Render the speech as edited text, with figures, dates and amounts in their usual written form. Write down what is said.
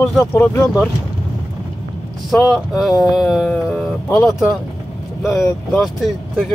Problem var. Sağ balata lastiği.